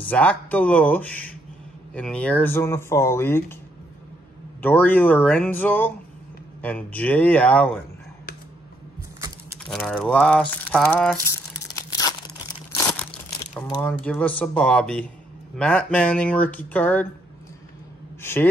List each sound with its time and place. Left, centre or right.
0.1 s speech: centre
4.6 s speech: centre
9.7 s speech: centre
12.7 s crumpling: centre
15.5 s speech: centre
18.2 s speech: centre